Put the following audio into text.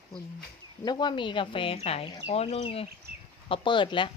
คุณนึกว่ามีกาแฟขายอ๋อนู่นไงเขาเปิดแล้ว